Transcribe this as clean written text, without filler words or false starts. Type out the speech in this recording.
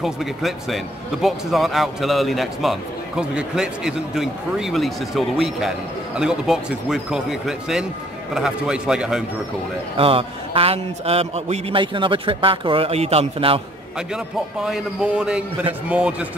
Cosmic Eclipse in. The boxes aren't out till early next month. Cosmic Eclipse isn't doing pre-releases till the weekend, and they got the boxes with Cosmic Eclipse in, but I have to wait till I get home to record it. And will you be making another trip back, or are you done for now? I'm going to pop by in the morning, but it's more just to